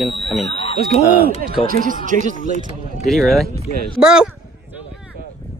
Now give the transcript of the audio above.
I mean, let's go. Cool. Jay just laid. Did he really? Yes. Bro.